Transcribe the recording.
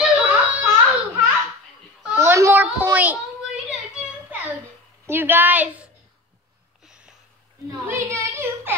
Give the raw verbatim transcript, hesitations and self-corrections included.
One more point. You guys. No.